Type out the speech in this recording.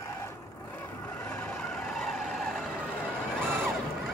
(no speech)